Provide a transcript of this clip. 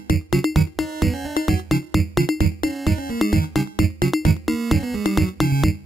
(no speech)